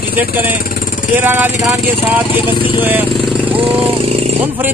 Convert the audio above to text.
Visit करें। डेरा गाजी खान के साथ ये बस्ती जो है वो मुनफरिद।